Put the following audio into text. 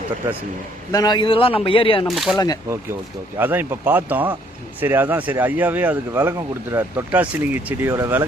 தொட்டாசிலிங்க. இதெல்லாம் நம்ம ஏரியா, நம்ம கொல்லங்க. Okay okay okay. அதான் இப்போ பார்த்தோம். சரி, அதான் சரி, ஐயாவே அதுக்கு விளக்கம் கொடுத்துட்டார். தொட்டாசிலிங்கி செடியோட விளக்கம்.